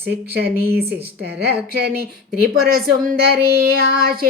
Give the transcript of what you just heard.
శిక్షణి శిష్టరక్షణి Tripura Sundari.